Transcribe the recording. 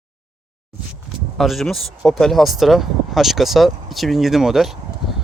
Aracımız Opel Astra H kasa 2007 model.